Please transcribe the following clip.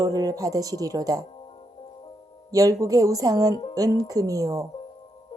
받으시리로다. 열국의 우상은 은금이요.